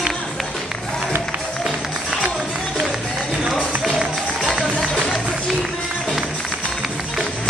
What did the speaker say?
I want to get into it, man, you know. Like a Master E, man.